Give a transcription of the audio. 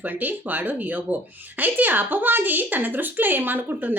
వాడు యోబు. అయితే అపవాది తన దృష్టిలో ఏమనుకుంటుంది?